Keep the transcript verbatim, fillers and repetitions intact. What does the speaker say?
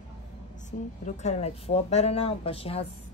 See, it'll kind of like fall better now, but she has.